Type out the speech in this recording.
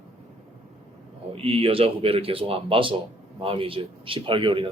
이 여자 후배를 계속 안 봐서 마음이 이제 18개월이나.